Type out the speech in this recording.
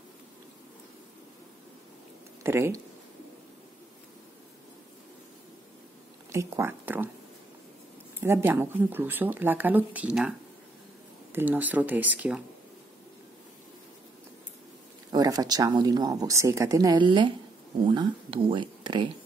3 e 4. Ed abbiamo concluso la calottina del nostro teschio. Ora facciamo di nuovo 6 catenelle, 1, 2, 3,